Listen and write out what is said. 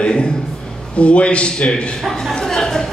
Wasted.